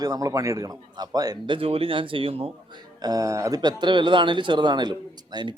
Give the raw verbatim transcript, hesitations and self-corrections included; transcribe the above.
നമ്മൾ പണിയെടുക്കണം. അപ്പോൾ എന്റെ ജോലി ഞാൻ ചെയ്യുന്നു. അതിപ്പോൾ എത്ര വലുതാണേലും ചെറുതാണേലും എനിക്ക്.